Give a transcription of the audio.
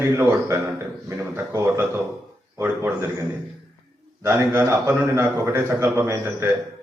లీడ్లో ఓడిపోయాను. అంటే మినిమం తక్కువ ఓట్లతో ఓడిపోవడం జరిగింది. దానికి గాను అప్పటి నుండి నాకు ఒకటే సంకల్పం ఏంటంటే,